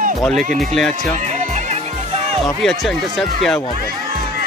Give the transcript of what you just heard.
Ball लेके निकले, अच्छा काफ़ी अच्छा इंटरसेप्ट किया है वहाँ पर।